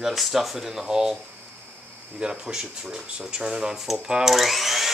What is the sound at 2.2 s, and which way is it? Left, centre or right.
Speech, centre.